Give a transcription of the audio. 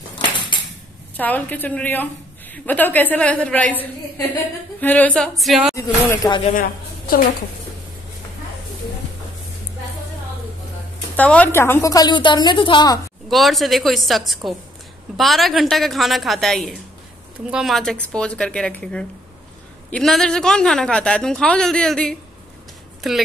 चावल क्यों चुन रही हो? बताओ कैसे लगा सरप्राइज? भरोसा श्रेयांश दोनों लेके आ गया मेरा। चलो रखो तब, और क्या, हमको खाली उतारने तो था। गौर से देखो इस शख्स को, 12 घंटा का खाना खाता है ये। तुमको हम आज एक्सपोज करके रखेंगे। इतना देर से कौन खाना खाता है? तुम खाओ जल्दी जल्दी। तो।